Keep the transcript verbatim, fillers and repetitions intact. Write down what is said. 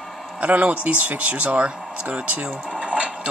I don't know what these fixtures are. Let's go to two.